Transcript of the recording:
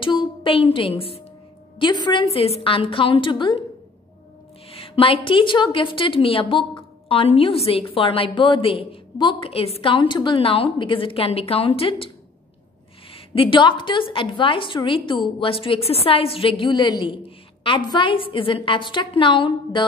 Two paintings. Difference is uncountable. My teacher gifted me a book on music for my birthday. Book is countable noun because it can be counted. The doctor's advice to Ritu was to exercise regularly. Advice is an abstract noun. The